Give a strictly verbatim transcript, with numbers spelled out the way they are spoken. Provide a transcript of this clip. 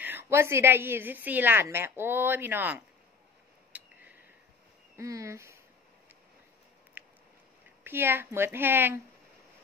ว่าสิได้ยี่สิบสี่ล้านแหมโอ้ยพี่น้อง อืม เพียเหมิดแห้ง